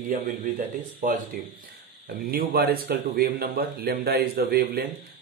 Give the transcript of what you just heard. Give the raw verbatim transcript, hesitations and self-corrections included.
Helium will be, that is positive. Nu bar is equal to wave number, lambda is the wavelength.